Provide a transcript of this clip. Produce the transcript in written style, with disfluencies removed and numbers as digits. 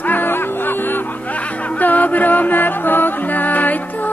Dobro me poglejte.